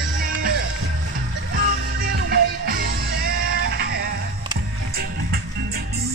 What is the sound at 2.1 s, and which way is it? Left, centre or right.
Music, right.